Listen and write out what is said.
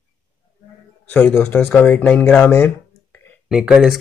Sorry दोस्तों, इसका wait 9 ग्राम है। निकल।